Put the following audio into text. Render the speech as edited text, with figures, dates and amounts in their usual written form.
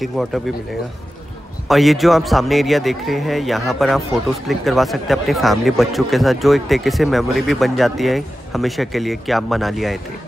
Water भी मिलेगा। और ये जो आप सामने एरिया देख रहे हैं, यहाँ पर आप फ़ोटोज़ क्लिक करवा सकते हैं अपने फैमिली बच्चों के साथ, जो एक तरीके से मेमोरी भी बन जाती है हमेशा के लिए कि आप मनाली आए थे।